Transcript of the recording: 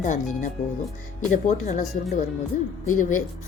அரைஞ்சிங்கன்னா போதும். இதை போட்டு நல்லா சுருண்டு வரும்போது இது.